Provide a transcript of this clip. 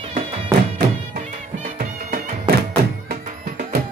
(no speech)